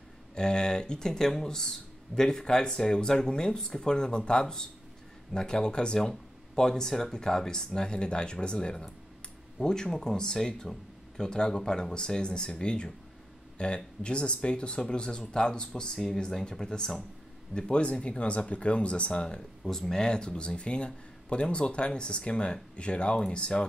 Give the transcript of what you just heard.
E tentemos verificar se os argumentos que foram levantados naquela ocasião podem ser aplicáveis na realidade brasileira, né? O último conceito que eu trago para vocês nesse vídeo diz respeito sobre os resultados possíveis da interpretação. Depois, enfim, que nós aplicamos os métodos, enfim, né, podemos voltar nesse esquema geral inicial.